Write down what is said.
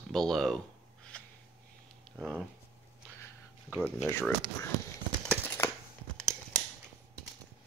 below. Go ahead and measure it.